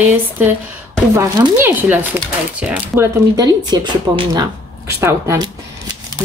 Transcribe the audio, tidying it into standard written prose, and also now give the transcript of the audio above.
Jest, uważam, nieźle, słuchajcie. W ogóle to mi Delicję przypomina kształtem.